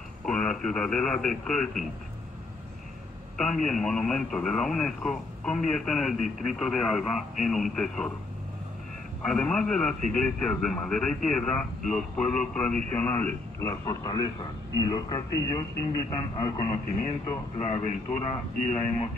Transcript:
Con la ciudadela de Krtnik, también monumento de la UNESCO, convierten el distrito de Alba en un tesoro. Además de las iglesias de madera y piedra, los pueblos tradicionales, las fortalezas y los castillos invitan al conocimiento, la aventura y la emoción.